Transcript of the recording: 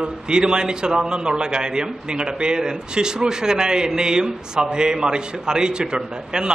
തീരുമാനിച്ചതാണെന്നുള്ള കാര്യം നിങ്ങളുടെ പേരൻ ശുശ്രൂഷകനായ എന്നെയും സഭയെ അറിയിച്ചിട്ടുണ്ട്. എന്നാൽ